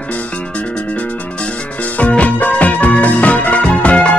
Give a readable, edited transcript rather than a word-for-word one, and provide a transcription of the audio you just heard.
(no speech)